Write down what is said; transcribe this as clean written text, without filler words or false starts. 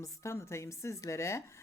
Tanıtayım sizlere.